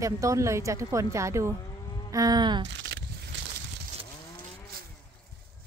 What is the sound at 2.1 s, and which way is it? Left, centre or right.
Music, right.